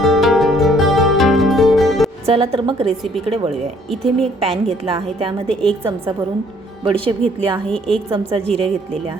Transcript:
चला तर मग रेसिपीकडे वळूया. इथे मी एक पॅन घेतला आहे, त्यामध्ये 1 चमचा भरून बडीशेप घेतली आहे, 1 चमचा जिरे घेतलेले आहे.